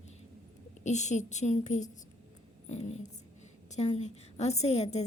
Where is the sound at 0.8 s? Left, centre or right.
Left.